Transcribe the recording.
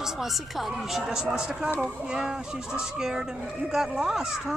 Just wants to cuddle. She just wants to cuddle. Yeah, she's just scared, and you got lost, huh?